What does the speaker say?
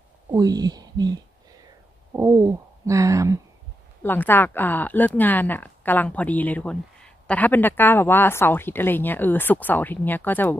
อุ้ยนี่ โอ้ งาม หลังจากเลิกงานอะกำลังพอดีเลยทุกคน แต่ถ้าเป็นตะกร้าแบบว่าเสาร์อาทิตย์อะไรเงี้ยเออศุกร์เสาร์อาทิตย์เงี้ยก็จะแบบ